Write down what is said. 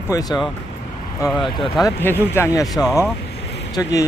에서 다대포 해수욕장에서 저기.